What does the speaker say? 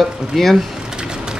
Again.